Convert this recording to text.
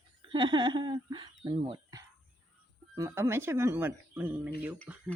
มันหมด ไม่ใช่มันหมด มันยุบ